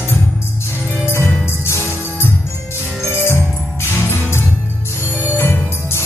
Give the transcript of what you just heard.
(no speech)